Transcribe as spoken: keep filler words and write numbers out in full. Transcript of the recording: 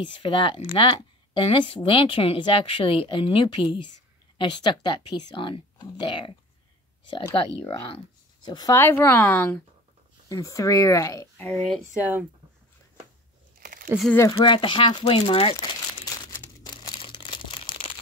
For that and that. And this lantern is actually a new piece. I stuck that piece on there. So I got you wrong. So five wrong and three right. All right, so this is if we're at the halfway mark.